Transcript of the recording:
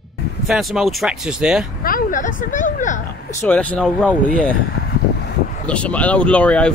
Found some old tractors there. Roller, that's a roller. Sorry, that's an old roller, yeah. We've got an old lorry over.